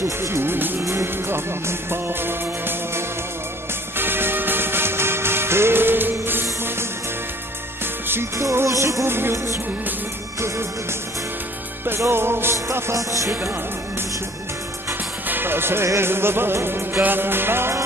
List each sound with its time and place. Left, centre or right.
0.0 s music: right
7.8 s music: right
8.6 s music: right
9.0 s music: right
12.1 s music: right
12.9 s music: right
15.2 s music: right